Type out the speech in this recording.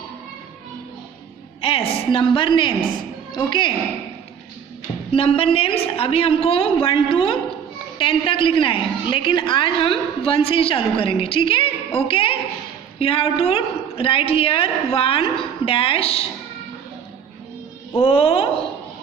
S, number names. Okay, number names अभी हमको 1 to 10 तक लिखना है, लेकिन आज हम 1 से ही चालू करेंगे, ठीक है? Okay, you have to write here 1 dash O.